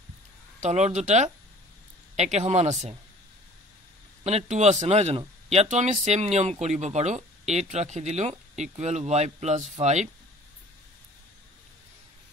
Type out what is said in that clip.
তলৰ দুটা একে সমান আছে, মানে 2 আছে, নহয় জানো? ইয়াতো আমি ছেম নিয়ম কৰিব পাৰোঁ। 8 ৰাখি দিলোঁ, equal Y plus 5।